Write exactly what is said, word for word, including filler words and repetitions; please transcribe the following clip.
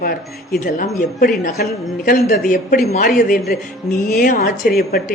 பார், இதெல்லாம் எப்படி நகல் நிகழ்ந்தது, எப்படி மாறியது என்று நீயே ஆச்சரியப்பட்டு.